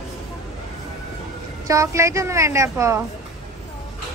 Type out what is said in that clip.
Chocolate ഒന്നും വേണ്ടേ അപ്പോ?